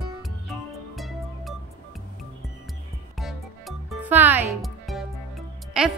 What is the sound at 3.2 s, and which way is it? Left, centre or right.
Music, centre.